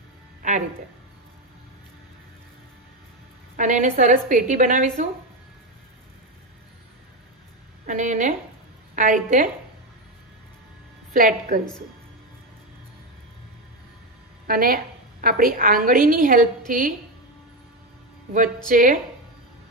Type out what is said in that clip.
આ રીતે. અને એને સરસ પેટી બનાવીશું અને એને આ રીતે ફ્લેટ કરીશું અને આપણી આંગળીની હેલ્પથી વચ્ચે.